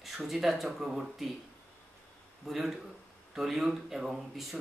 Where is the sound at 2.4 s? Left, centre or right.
Centre.